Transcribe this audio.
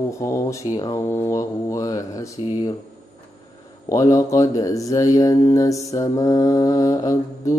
خاشعا وهو حسير. ولقد زينا السماء.